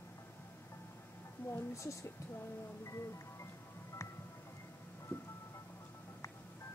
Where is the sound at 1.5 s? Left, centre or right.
Left.